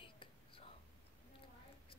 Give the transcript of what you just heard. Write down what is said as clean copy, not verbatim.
So